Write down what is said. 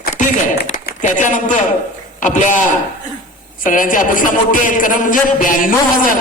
ठीक आहे. त्याच्यानंतर आपल्या सगळ्यांची अपेक्षा मोठी आहे, कारण म्हणजे 92,000.